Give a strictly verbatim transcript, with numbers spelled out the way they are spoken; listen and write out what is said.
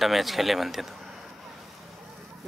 Match खेले भन्थे त।